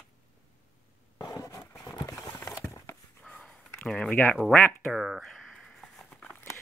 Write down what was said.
All right, we got Raptor.